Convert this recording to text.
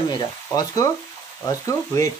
मेरा। हर्सको वेट।